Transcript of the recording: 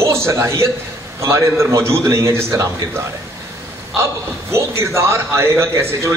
वो सलाहियत हमारे अंदर मौजूद नहीं है जिसका नाम किरदार है। अब वो किरदार आएगा कैसे? जो।